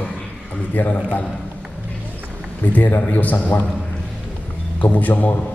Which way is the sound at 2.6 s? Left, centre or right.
Left.